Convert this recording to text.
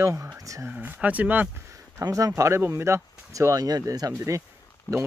자, 하지만 항상 바라봅니다. 저와 인연된 사람들이.